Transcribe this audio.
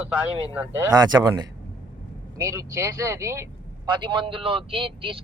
సాయం ఏంటంటే, చెప్పండి. మీరు చేసేది 10 మందిలోకి.